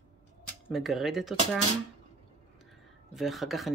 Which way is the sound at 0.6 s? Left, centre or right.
Centre.